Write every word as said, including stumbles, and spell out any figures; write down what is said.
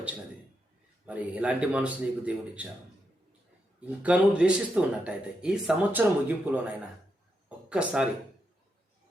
వచ్చినది. మరి ఎలాంటి మనసు నీకు దేవుడిచ్చారు? ఇంకా నువ్వు ద్వేషిస్తూ ఉన్నట్టయితే ఈ సంవత్సరం ముగింపులోనైనా ఒక్కసారి.